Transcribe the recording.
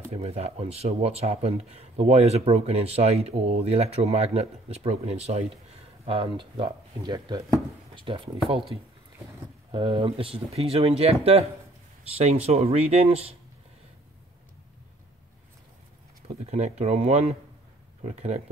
Nothing with that one. So what's happened, the wires are broken inside, or the electromagnet is broken inside, and that injector is definitely faulty. This is the piezo injector, same sort of readings. Put the connector on one, put a connector